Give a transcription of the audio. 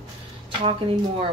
talk anymore.